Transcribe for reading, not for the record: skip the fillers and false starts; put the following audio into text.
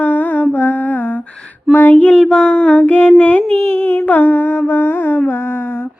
வா, மயில் வாகனனே வா வா வா.